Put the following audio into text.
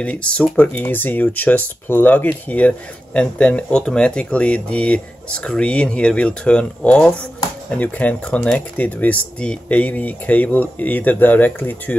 Really super easy. You just plug it here and then automatically the screen here will turn off, and you can connect it with the AV cable either directly to